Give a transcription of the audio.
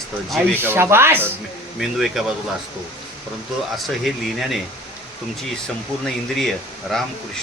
जीभ एका बाजूला असतात, मेंदू एका बाजूला असतो, परंतु असं हे लिहिण्याने तुमची संपूर्ण इंद्रिय रामकृष्ण.